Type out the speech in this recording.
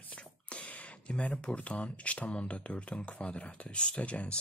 Deməli, buradan 2,4-ün kvadratı üstə gəlsin.